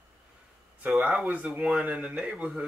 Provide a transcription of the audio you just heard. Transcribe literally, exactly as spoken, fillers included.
So I was the one in the neighborhood.